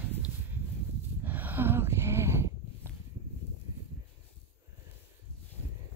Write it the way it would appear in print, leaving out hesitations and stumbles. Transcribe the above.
โอเค